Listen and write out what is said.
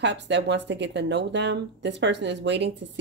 Cups that wants to get to know them. This person is waiting to see.